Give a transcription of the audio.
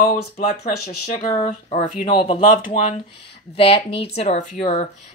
Blood pressure, sugar, or if you know of a loved one that needs it, or if you're